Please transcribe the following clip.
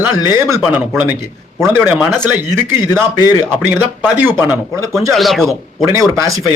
Label பண்ணணும் குழந்தைக்கு. குழந்தையோட மனசுல இதுக்கு இதுதான் பேரு அப்படிங்கிறத பதிவு பண்ணணும். குழந்தை கொஞ்சம் அழுதா போதும், உடனே ஒரு பாசிஃபையர்.